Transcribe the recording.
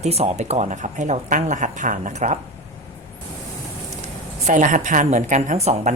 ที่ 2 ไปก่อนนะครับ ให้เราตั้งรหัสผ่านนะครับ ใส่รหัสผ่านเหมือนกันทั้ง 2 บรร